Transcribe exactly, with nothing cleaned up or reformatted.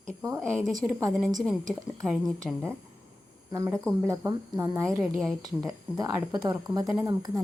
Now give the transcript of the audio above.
ഇപ്പോൾ ഏകദേശം ഒരു പതിനഞ്ച് മിനിറ്റ് കഴിഞ്ഞിട്ടുണ്ട്. നമ്മുടെ കുമ്പിളപ്പം നന്നായി റെഡി ആയിട്ടുണ്ട്. ഇത് അടുപ്പ് തുറക്കുമ്പോൾ തന്നെ നമുക്ക്.